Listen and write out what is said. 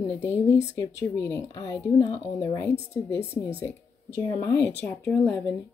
The Daily Scripture Reading. I do not own the rights to this music. Jeremiah chapter 11.